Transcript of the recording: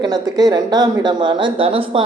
லக்னத்துக்கு 2ஆம் இடமான தனஸ்தான.